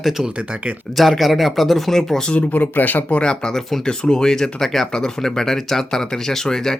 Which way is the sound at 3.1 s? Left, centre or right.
Left.